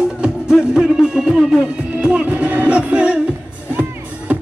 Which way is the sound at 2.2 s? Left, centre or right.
Right.